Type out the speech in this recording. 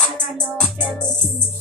And I know family too.